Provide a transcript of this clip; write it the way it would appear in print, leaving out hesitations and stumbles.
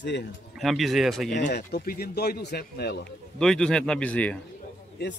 É uma bezerra essa aqui, né? É, tô pedindo 2.200 nela. 2.200 na bezerra. Esse